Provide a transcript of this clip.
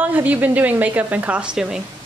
How long have you been doing makeup and costuming?